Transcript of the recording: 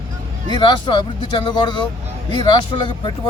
ఈ రాష్ట్రం అభివృద్ధి చెందకూడదు, ఈ రాష్ట్రంలోకి పెట్టుబడులు.